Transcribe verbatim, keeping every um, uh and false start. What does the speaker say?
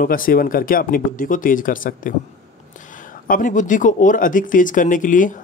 का सेवन करके अपनी बुद्धि को तेज कर सकते हो। अपनी बुद्धि को और अधिक तेज करने के लिए।